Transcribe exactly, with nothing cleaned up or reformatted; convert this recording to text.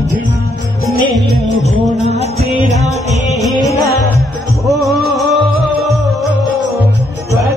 Mail होना तेरा मेरा ओ।